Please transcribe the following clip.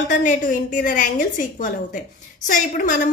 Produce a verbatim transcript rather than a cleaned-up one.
Alternative interior angles equal అవుతాయి. So ఇప్పుడు మనం.